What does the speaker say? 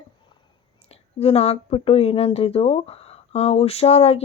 ಇದನ್ನು ಹಾಕ್ಬಿಟ್ಟು ಏನಂದ್ರೆ ಇದು ಹುಷಾರಾಗಿ.